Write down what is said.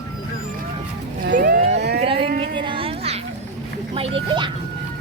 Grabe yung ngiti ng ano. May di kuya.